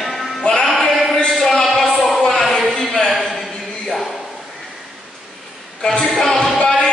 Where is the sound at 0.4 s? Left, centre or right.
Centre.